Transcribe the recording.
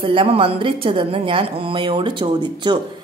വസല്ലമ മന്ത്രിച്ചതെന്ന് ഞാൻ ഉമ്മയോട് ചോദിച്ചു.